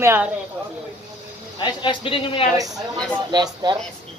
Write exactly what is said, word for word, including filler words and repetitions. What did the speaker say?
May-ari ito si S B din yung may-ari. Lester.